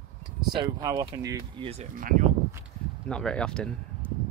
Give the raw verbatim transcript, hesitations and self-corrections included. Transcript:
So how often do you use it manual? Not very often.